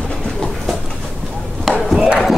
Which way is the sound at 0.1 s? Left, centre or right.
Centre.